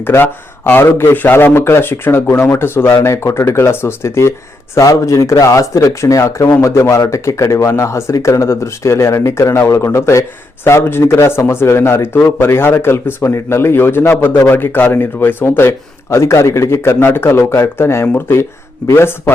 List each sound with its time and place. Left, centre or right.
0.0 s speech: left